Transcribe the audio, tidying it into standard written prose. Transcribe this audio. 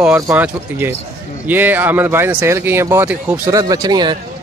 और 5 ये अहमद भाई ने सेल की हैं। बहुत ही खूबसूरत बछड़ियाँ हैं।